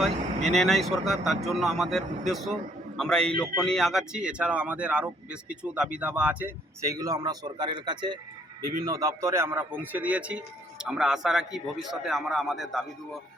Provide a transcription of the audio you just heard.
মেনে নেয় সরকার, তার জন্য আমাদের উদ্দেশ্য, আমরা এই লক্ষ্য নিয়ে আগাচ্ছি। এছাড়াও আমাদের আরও বেশ কিছু দাবি দাবা আছে, সেইগুলো আমরা সরকারের কাছে বিভিন্ন দপ্তরে আমরা পৌঁছে দিয়েছি। আমরা আশা রাখি ভবিষ্যতে আমরা আমাদের দাবি।